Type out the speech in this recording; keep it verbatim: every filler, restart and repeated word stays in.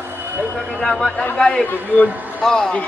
Dan kaga dama ɗan gaye ka biyo ni.